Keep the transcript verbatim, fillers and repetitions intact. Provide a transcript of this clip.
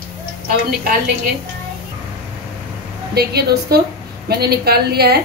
अब हम निकाल लेंगे। देखिए दोस्तों, मैंने निकाल लिया है।